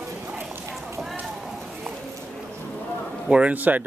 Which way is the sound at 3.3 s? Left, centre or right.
Right.